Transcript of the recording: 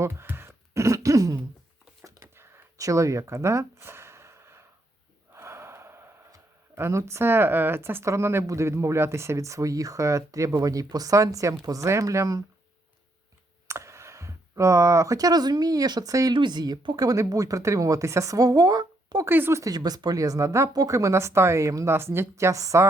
чоловіка. Да? Ну, ця сторона не буде відмовлятися від своїх требувань по санкціям, по землям. Хоча розуміє, що це ілюзії, поки вони будуть притримуватися свого, поки й зустріч бесполезна, да? Поки ми настаємо на зняття санкцій,